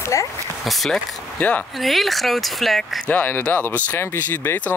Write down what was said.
Vlek? Een vlek? Ja. Een hele grote vlek. Ja, inderdaad. Op het schermpje zie je het beter.